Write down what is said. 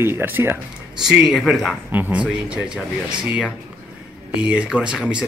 García. Sí, es verdad. Soy hincha de Charly García y es con esa camiseta.